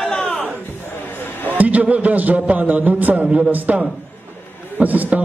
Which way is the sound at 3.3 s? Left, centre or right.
Right.